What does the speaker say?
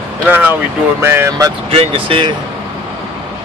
You know how we do it, man. I'm about to drink this here.